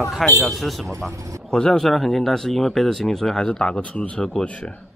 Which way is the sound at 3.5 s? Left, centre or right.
Centre.